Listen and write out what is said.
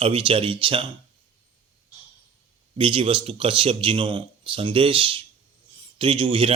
અવિચારી ઈચ્છા. બીજી વસ્તુ કશ્યપજીનો સંદેશ. ત્રીજું.